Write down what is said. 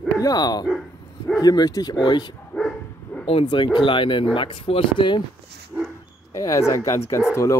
Ja, hier möchte ich euch unseren kleinen Max vorstellen. Er ist ein ganz, ganz toller